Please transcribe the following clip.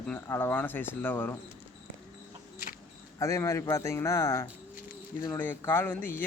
அளவான சைஸில் தான் வரும். அதே மாதிரி பார்த்தீங்கன்னா இதனுடைய கால் வந்து.